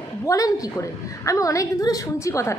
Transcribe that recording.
বলেন কি করে? আমি অনেকদিন ধরে শুনছি কথাটা।